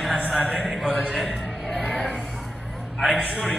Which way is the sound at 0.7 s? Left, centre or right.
Centre.